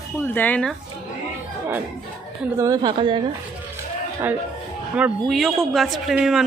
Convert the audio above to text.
ফুল দেয় না। আর এখানটা তোমাদের ফাঁকা জায়গা। আর আমার বুইও খুব গাছপ্রেমী মানুষ।